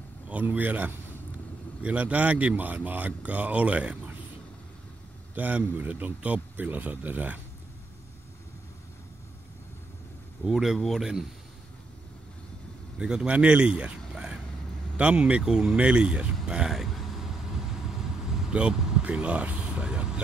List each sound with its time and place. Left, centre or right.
0.3 s speech: centre
5.3 s speech: right
10.4 s speech: centre
13.0 s speech: centre
15.0 s a sound: centre